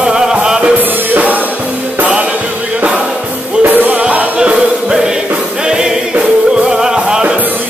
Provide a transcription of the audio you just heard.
Hallelujah. Hallelujah. Oh, I love to praise his name. Oh, hallelujah.